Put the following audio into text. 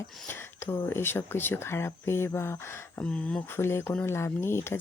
তো এসব কিছু খারাপ পেয়ে বা মুখ ফুলে কোনো লাভ নেই। এটা।